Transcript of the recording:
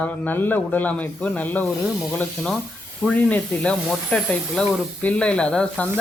நல்ல உடல் அமைப்பு, நல்ல ஒரு முகலட்சணம், குழி நெத்தியில் மொட்டை டைப்பில் ஒரு பிள்ளையில், அதாவது சந்தன.